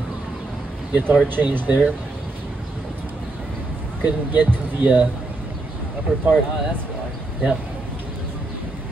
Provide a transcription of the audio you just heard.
Guitar change there. Couldn't get to the upper part. Ah, that's why. Yeah.